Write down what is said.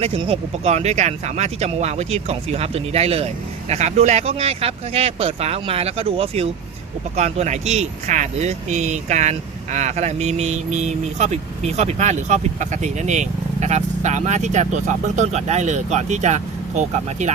ได้ถึง 6 อุปกรณ์ด้วยกัน สามารถที่จะมาวางไว้ที่กล่องฟิวส์ hub ตัวนี้ได้เลยนะครับดูแลก็ง่ายครับแค่เปิดฝาออกมาแล้วก็ดูว่าฟิวส์อุปกรณ์ตัวไหนที่ขาดหรือมีการอะไรมีข้อผิดพลาดหรือข้อผิดปกตินั่นเองนะครับสามารถที่จะตรวจสอบเบื้องต้นก่อนได้เลย ก่อนที่จะโทรกลับมาที่ร้าน